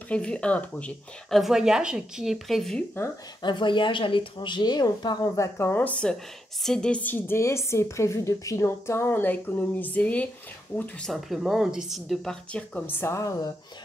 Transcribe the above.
Prévu un projet, un voyage qui est prévu, hein, un voyage à l'étranger, on part en vacances, c'est décidé, c'est prévu depuis longtemps, on a économisé, ou tout simplement on décide de partir comme ça.